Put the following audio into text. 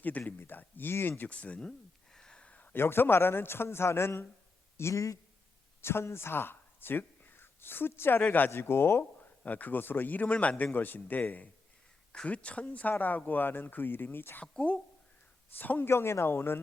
들립니다. 이유인즉슨 여기서 말하는 천사는 일천사, 즉 숫자를 가지고 그것으로 이름을 만든 것인데, 그 천사라고 하는 그 이름이 자꾸 성경에 나오는